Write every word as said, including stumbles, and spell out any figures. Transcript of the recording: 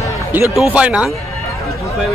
ఇది two five నా?